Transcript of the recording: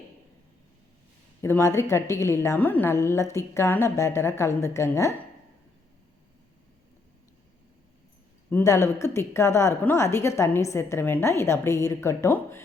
இது மாதிரி கட்டிகள் இல்லாமல் நல்லா திக்கான பேட்டராக கலந்துக்கங்க. இந்த அளவுக்கு திக்காக தான் இருக்கணும். அதிக தண்ணீர் சேர்த்துற வேண்டாம். இது அப்படியே இருக்கட்டும்.